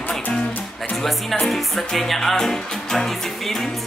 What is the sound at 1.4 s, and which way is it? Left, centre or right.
Music, centre.